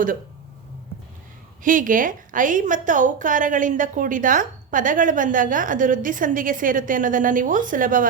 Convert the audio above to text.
ಹೀಗೆ ಐ ಮತ್ತು ಔಕಾರಗಳಿಂದ ಕೂಡಿದ ಪದಗಳು ಬಂದಾಗ ಅದು ವೃದ್ಧಿ ಸಂಧಿಗೆ ಸೇರುತ್ತೆ ಅನ್ನೋದನ್ನು ನೀವು ಸುಲಭವಾಗಿ.